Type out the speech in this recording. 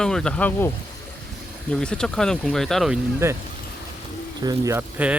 다 하고 여기 세척하는 공간이 따로 있는데 저희는 이 앞에.